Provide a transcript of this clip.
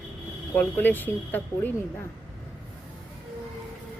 কলকলে সিঁদুরটা পরিনি না।